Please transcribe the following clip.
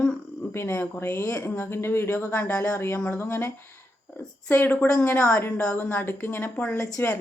പിന്നെ കുറേ നിങ്ങൾക്ക് എന്റെ വീഡിയോ ഒക്കെ കണ്ടാലും അറിയാം, നമ്മളതിങ്ങനെ സൈഡിൽ കൂടെ ഇങ്ങനെ ആരുണ്ടാകും, നടുക്ക് ഇങ്ങനെ പൊള്ളച്ച്.